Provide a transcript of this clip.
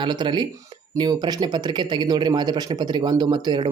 40ರಲ್ಲಿ ನೀವು ಪ್ರಶ್ನೆ ಪತ್ರಿಕೆ ತೆಗೆದು ನೋಡಿರಿ. ಮಾದರಿ ಪ್ರಶ್ನೆ ಪತ್ರಿಕೆ 1 ಮತ್ತು 2.